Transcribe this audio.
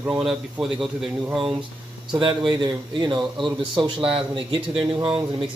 Growing up before they go to their new homes, so that way they're, you know, a little bit socialized when they get to their new homes, and it makes